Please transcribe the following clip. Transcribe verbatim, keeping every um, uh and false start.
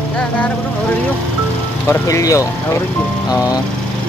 Na, nga ko Aurelio. Cornelio. Aurelio. Oo.